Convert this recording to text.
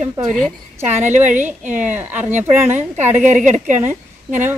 ഇപ്പോൾ ഒരു ചാനൽ വഴി അറിഞ്ഞപ്പോഴാണ് കാട് കയറി കിടക്കുകയാണ് ഇങ്ങനെ.